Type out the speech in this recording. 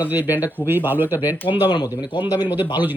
এই ব্র্যান্ডটা খুবই ভালো একটা ব্র্যান্ড, কম দামের মধ্যে, মানে কম দামের মধ্যে ভালো জিনিস।